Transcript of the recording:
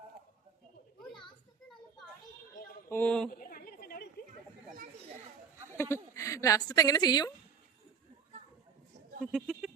ഓ, ലാസ്റ്റത്തെ എങ്ങനെ ചെയ്യും?